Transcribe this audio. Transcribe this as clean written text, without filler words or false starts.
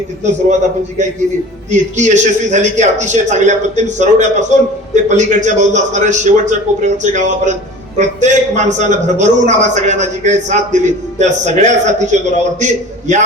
तिथनं सुरुवात आपण जी काही केली ती इतकी यशस्वी झाली की अतिशय चांगल्या पद्धतीने सरवड्यापासून ते पलीकडच्या बाजूला असणाऱ्या शेवटच्या कोपऱ्यावरच्या गावापर्यंत प्रत्येक माणसानं भरभरून आम्हा सगळ्यांना जी काही साथ दिली, त्या सगळ्या साथीच्या जोरावरती या.